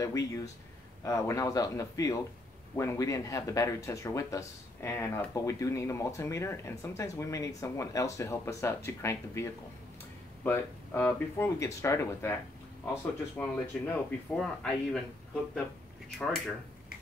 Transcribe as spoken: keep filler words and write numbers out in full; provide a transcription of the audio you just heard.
That we used uh, when I was out in the field when we didn't have the battery tester with us. And uh, but we do need a multimeter, and sometimes we may need someone else to help us out to crank the vehicle. But uh, before we get started with that, also just wanna let you know, before I even hooked up the charger,